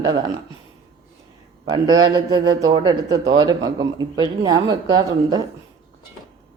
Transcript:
നല്ലതാണ്. പണ്ട് കാലത്ത് ഇത് തോടെടുത്ത് തോരൻ വെക്കും. ഇപ്പോഴും ഞാൻ വെക്കാറുണ്ട്.